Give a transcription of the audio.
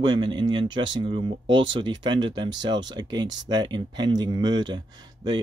Women in the undressing room also defended themselves against their impending murder. They